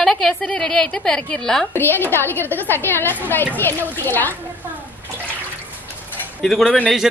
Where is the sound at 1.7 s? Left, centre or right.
Left.